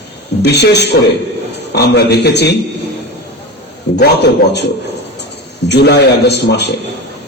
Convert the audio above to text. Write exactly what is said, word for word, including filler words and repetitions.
বিশেষ করে আমরা দেখেছি গত বছর জুলাই আগস্ট মাসে।